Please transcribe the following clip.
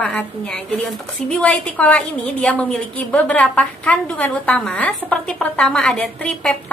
Manfaatnya. Jadi untuk si BYT Cola ini dia memiliki beberapa kandungan utama. Seperti pertama ada tripeptide.